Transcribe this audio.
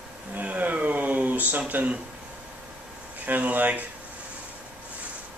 Oh, something kind of like.